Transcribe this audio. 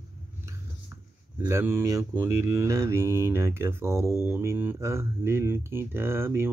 لم يكن الذين كفروا من أهل الكتاب.